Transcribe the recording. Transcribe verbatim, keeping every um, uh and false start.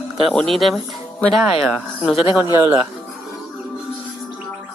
แต่โอนี้ได้ไหมไม่ได้เหรอหนูจะเล่นคนเดียวเหรอ